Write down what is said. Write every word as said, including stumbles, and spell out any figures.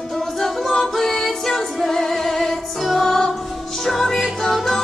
То за хлопець, як зветься, що віта.